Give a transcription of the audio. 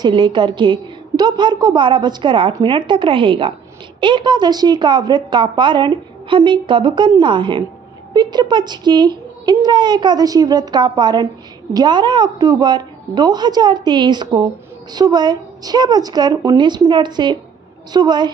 से लेकर के दोपहर को 12:08 तक रहेगा। एकादशी का व्रत का पारण हमें कब करना है? पितृपक्ष की इंदिरा एकादशी व्रत का पारण 11 अक्टूबर 2023 को सुबह 6:19 से सुबह।